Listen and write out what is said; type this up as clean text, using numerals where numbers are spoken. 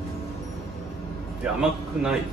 で、甘くない。